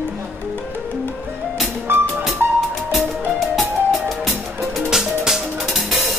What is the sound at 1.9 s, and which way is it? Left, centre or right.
Music, right.